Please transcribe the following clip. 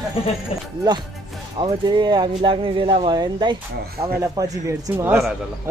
ल अब चाहिँ हामी लाग्ने बेला भयो नि दाइ, तपाईँलाई पछि भेट्छौँ। हस्।